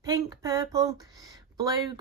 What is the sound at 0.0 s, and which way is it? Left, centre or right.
Speech, centre.